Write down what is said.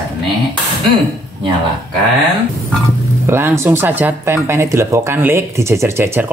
Nek, nyalakan. Langsung saja tempenya dilebokkan, lik, dijejer-jejer.